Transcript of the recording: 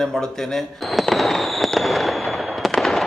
ಮಾಡುತ್ತೇನೆ.